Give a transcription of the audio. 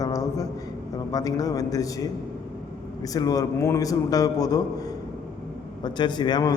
அளவுக்கு அதில் பார்த்திங்கன்னா வெந்துருச்சு. விசில் ஒரு 3 விசில் விட்டாவே போதும், பச்சரிசி வேகமாக.